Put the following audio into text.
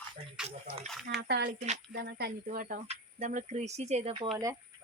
ആ താളിക്കണം. ഇതാണ് കഞ്ഞിത്തുവ കേട്ടോ. ഇത് നമ്മൾ കൃഷി ചെയ്ത പോലെ.